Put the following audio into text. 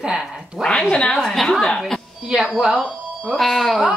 That? What I'm gonna ask you that. Yeah, well. Oops. Oh.